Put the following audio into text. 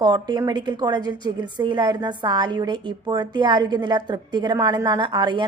Kottayam medical കോളേജിൽ ചികിത്സയിലായിരുന്ന സാലിയുടെ ഇപ്പോഴത്തെ ആരോഗ്യനില തൃപ്തികരമാണെന്നാണ് അറിയാൻ.